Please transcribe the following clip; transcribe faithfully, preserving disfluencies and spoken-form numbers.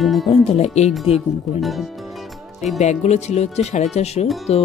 তুলনা করেন তাহলে এইট দিয়ে গুণ করে নেবেন। এই ব্যাগগুলো ছিল হচ্ছে সাড়ে চারশো, তো।